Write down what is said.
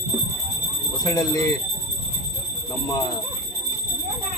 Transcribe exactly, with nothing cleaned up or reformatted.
ಹೊಸಳ್ಳಿಯಲ್ಲಿ ನಮ್ಮ.